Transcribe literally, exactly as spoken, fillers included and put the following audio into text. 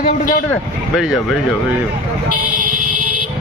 বেরিয়ে যাও, বেরিয়ে যাও, বেরিয়ে যাও।